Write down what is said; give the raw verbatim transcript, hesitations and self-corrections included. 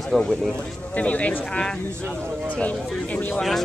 Spell Whitney. W H I T N E Y.